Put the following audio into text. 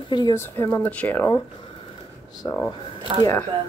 Videos of him on the channel. So, yeah.